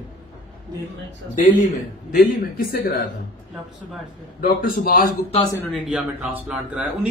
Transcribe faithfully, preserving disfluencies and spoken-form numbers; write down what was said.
दिल्ली में। दिल्ली में किससे कराया था? डॉक्टर सुभाष से। डॉक्टर सुभाष गुप्ता से इन्होंने इंडिया में ट्रांसप्लांट कराया। उन्हीं।